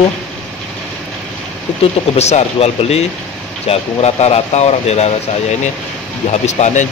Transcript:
Itu toko besar jual beli jagung. Rata-rata orang di daerah saya ini habis panen.